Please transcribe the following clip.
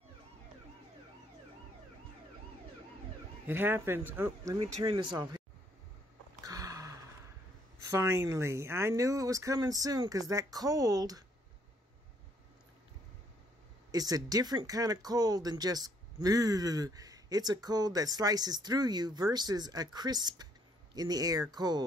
It happened. Oh, let me turn this off. Finally. I knew it was coming soon because that cold, it's a different kind of cold than just, it's a cold that slices through you versus a crisp in the air cold.